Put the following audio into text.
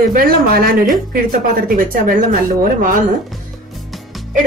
വെള്ളം വാലാനൊരു കിഴുത്തപാത്രത്തിൽ വെച്ച് ആ വെള്ളം നല്ലപോലെ വാന്ന്.